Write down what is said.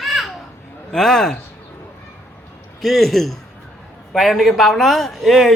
হ্যাঁ, কি রায়ানকে পাও না? এই।